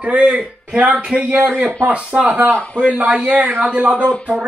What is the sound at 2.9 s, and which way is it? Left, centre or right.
Speech, right.